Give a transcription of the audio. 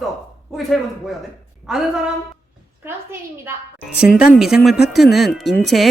우리 제일 먼저 뭐 해야 돼? 아는 사람? 그람 stain입니다. 진단 미생물 파트는 인체의